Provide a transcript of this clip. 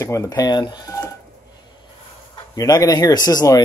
Stick them in the pan. You're not going to hear a sizzle or